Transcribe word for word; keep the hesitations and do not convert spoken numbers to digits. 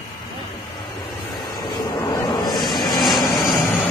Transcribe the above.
(no speech)